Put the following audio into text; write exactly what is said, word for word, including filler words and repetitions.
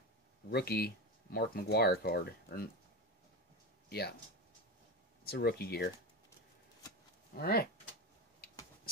Rookie Mark McGwire card. Or, yeah, it's a rookie gear. All right.